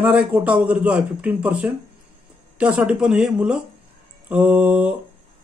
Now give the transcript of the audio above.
NRI quota वगैरे जो आहे 15%, त्यासाठी पण हे मुलं.